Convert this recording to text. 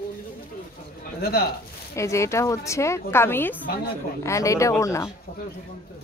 এই যে এটা হচ্ছে কামিজ এন্ড এটা ওড়না।